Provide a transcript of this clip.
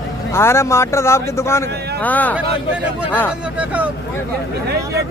अरे मास्टर साहब की दुकान। हाँ हाँ।